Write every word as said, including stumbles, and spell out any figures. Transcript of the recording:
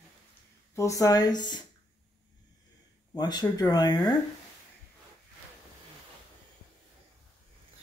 Full size washer dryer.